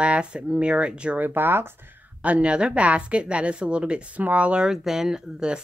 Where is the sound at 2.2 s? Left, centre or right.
Right.